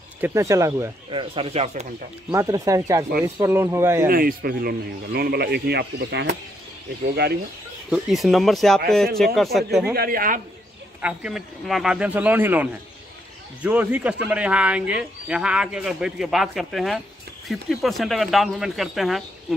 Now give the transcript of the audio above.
कितना चला हुआ है? 450 घंटा। मात्र 450। इस पर लोन होगा या नहीं? इस पर भी लोन नहीं होगा। लोन वाला एक ही आपको बताया है, एक वो गाड़ी है। तो इस नंबर से आप चेक कर सकते हैं। गाड़ी आप आपके माध्यम से लोन ही लोन है। जो भी कस्टमर यहाँ आएंगे, यहाँ आके अगर बैठ के बात करते हैं, 50% अगर डाउन पेमेंट करते हैं।